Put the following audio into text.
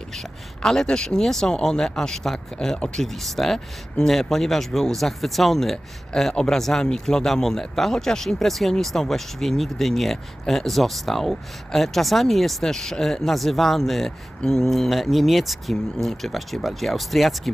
Ale też nie są one aż tak oczywiste, ponieważ był zachwycony obrazami Claude'a Moneta, chociaż impresjonistą właściwie nigdy nie został. Czasami jest też nazywany niemieckim, czy właściwie bardziej austriackim.